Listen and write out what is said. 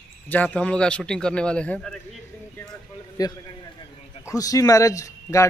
जहाँ पे हम लोग आज शूटिंग करने वाले हैं। ये खुशी मैरिज गार्डन।